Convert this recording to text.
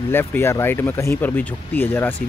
Left या right में कहीं पर भी झुकती है ज़रा सी।